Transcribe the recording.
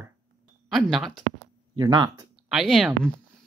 I'm not. You're not. I am.